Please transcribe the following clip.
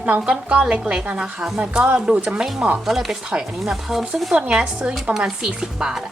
น้องก้อนๆเล็กๆอะนะคะ มันก็ดูจะไม่เหมาะก็เลยไปถอยอันนี้มาเพิ่ม ซึ่งตัวเนี้ยซื้ออยู่ประมาณ 40 บาทอะ